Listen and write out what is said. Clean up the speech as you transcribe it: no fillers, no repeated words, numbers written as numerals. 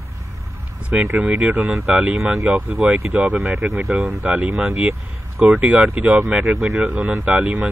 इसमें इंटरमीडिएट उन्होंने तालीम मांगी। ऑफिस बॉय की जॉब है, मैट्रिक मिडल उन्होंने तालीम मांगी है। सिक्योरिटी गार्ड की job, matric middle उन्होंने तालीम।